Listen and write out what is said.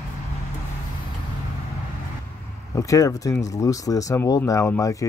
Okay, everything's loosely assembled. Now in my case,